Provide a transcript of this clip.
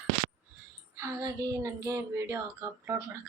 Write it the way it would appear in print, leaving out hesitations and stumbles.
ಹಾಗಾಗಿ ನನಗೆ video upload ಮಾಡೋಕೆ.